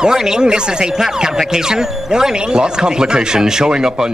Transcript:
Warning, this is a plot complication. Warning. Plot complication showing up on